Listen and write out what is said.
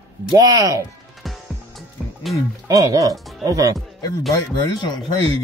Wow. Oh, God. Okay. Every bite, bro. This one crazy.